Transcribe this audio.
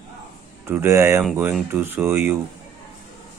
Today I am going to show you.